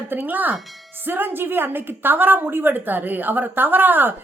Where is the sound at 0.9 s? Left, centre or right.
Right.